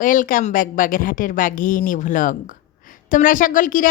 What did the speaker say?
Welcome back বাগেরহাটের বাঘিনী vlog. তোমরা সকল।